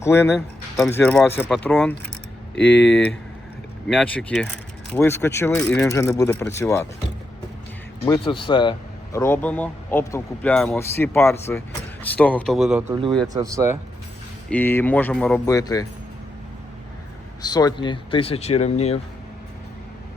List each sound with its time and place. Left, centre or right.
0.0 s speech: centre
8.0 s speech: centre
14.5 s speech: centre
17.4 s speech: centre